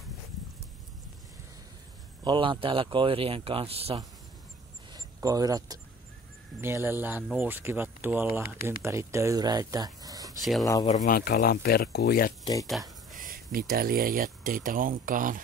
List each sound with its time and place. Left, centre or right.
2.2 s speech: right
4.9 s a sound: centre
6.6 s speech: centre
10.4 s speech: centre
10.9 s speech: left
13.2 s speech: right